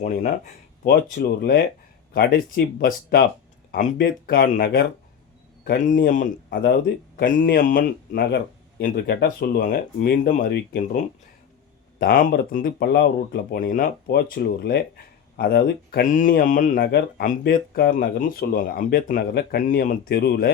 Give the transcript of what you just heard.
போனீங்கன்னா போச்சலூரில் கடைசி bus stop Ambedkar Nagar Kanniamman, அதாவது கன்னியம்மன் நகர் என்று கேட்டால் சொல்லுவாங்க. மீண்டும் அறிவிக்கின்றோம், தாம்பரத்துலேருந்து பல்லாவரம் ரூட்டில் போனீங்கன்னா போச்சலூரில் அதாவது கன்னியம்மன் நகர், அம்பேத்கர் நகர்னு சொல்லுவாங்க. அம்பேத்கர் நகரில் கன்னியம்மன் தெருவில்.